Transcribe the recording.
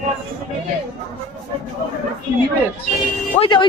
ওই যে ওই।